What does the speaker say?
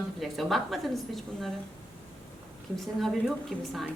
Fleksiyon. Bakmadınız mı hiç bunlara? Kimsenin haberi yok gibi sanki.